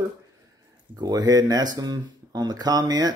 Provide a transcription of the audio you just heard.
Go ahead and ask them on the comment.